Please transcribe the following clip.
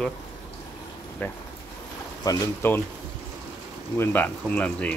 Đây, phần lưng tôn nguyên bản không làm gì.